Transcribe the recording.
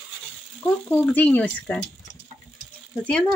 Ку-ку, где Нюська? Где она?